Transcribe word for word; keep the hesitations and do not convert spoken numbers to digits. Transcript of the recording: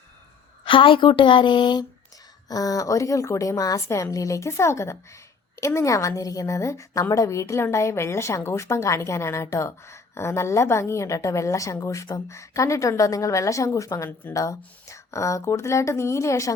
Hi കൂട്ടുകാരെ, ഒരിക്കൽ കൂടി മാസ് ഫാമിലിയിലേക്ക് സ്വാഗതം. ഇന്ന് ഞാൻ വന്നിരിക്കുന്നത് നമ്മുടെ വീട്ടിലുണ്ടായ വെള്ള ശംഖുപുഷ്പം കാണിക്കാനാണ് കേട്ടോ. നല്ല ഭംഗിയുണ്ട് കേട്ടോ വെള്ള ശംഖുപുഷ്പം. കണ്ടിട്ടുണ്ടോ നിങ്ങൾ വെള്ള ശംഖുപുഷ്പം കണ്ടിട്ടുണ്ടോ? കൂടുതലായിട്ട് നീല.